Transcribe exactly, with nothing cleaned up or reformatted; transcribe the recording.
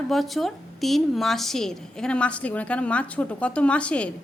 বছর তিন মাসের, এখানে মাস লিখবো না কারণ মাস ছোটো, কত মাসের?